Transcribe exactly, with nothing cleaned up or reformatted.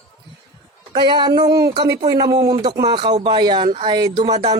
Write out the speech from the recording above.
Kaya nung kami po'y namumundok, mga kaubayan, ay dumadaan.